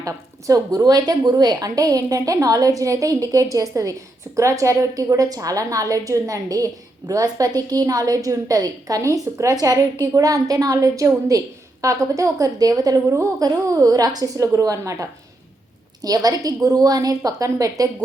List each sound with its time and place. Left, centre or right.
0.0 s a woman's voice: right